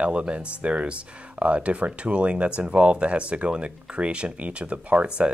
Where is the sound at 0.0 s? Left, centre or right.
Right.